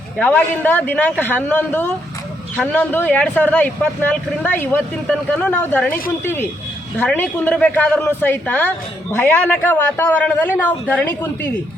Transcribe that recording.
ಯಾವಾಗಿಂದ ದಿನಾಂಕ 11-11-2024ರಿಂದ ಇವತ್ತಿನ ತನಕನೂ ನಾವು ಧರಣಿ ಕುಂತೀವಿ. ಧರಣಿ ಕುಂದ್ರಬೇಕಾದ್ರೂ ಸಹಿತ ಭಯಾನಕ ವಾತಾವರಣದಲ್ಲಿ ನಾವು ಧರಣಿ ಕುಂತೀವಿ.